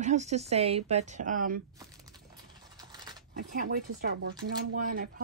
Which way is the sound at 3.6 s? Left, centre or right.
Right.